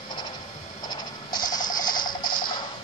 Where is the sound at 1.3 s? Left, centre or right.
Centre.